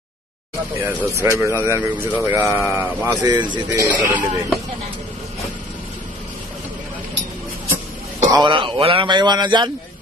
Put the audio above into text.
Yan, subscribers natin yan, mga bisita taga Maasin City, Southern Leyte. Ah, wala nang maiwanan dyan?